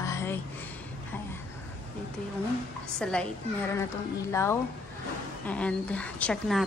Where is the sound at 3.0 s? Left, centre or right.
Centre.